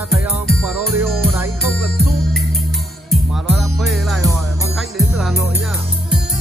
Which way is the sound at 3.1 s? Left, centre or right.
Centre.